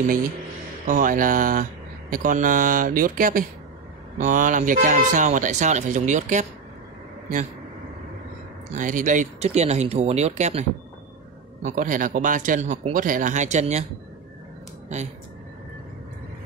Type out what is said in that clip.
Mình câu hỏi là cái con diode kép ấy nó làm việc ra làm sao mà tại sao lại phải dùng diode kép nha. Đấy, thì đây trước tiên là hình thù của diode kép này, nó có thể là có 3 chân hoặc cũng có thể là hai chân nhé. Đây.